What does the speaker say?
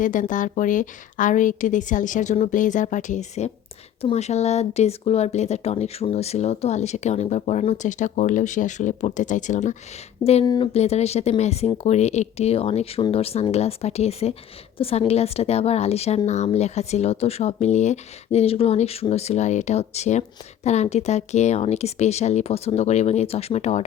দেন তারপরে আরও একটি দেখছি আলিশার জন্য ব্লেজার পাঠিয়েছে। তো মাশাআল্লাহ ড্রেসগুলো আর ব্লেজারটা অনেক সুন্দর ছিল। তো আলিশাকে অনেকবার পরানোর চেষ্টা করলেও সে আসলে পরতে চাইছিল না। দেন ব্লেজারের সাথে ম্যাচিং করে একটি অনেক সুন্দর সানগ্লাস পাঠিয়েছে। তো সানগ্লাসটাতে আবার আলিশার নাম লেখা ছিল। তো সব মিলিয়ে জিনিসগুলো অনেক সুন্দর ছিল। আর এটা হচ্ছে তার আন্টি তাকে অনেক স্পেশালি পছন্দ করে এবং এই চশমাটা অর্ডার।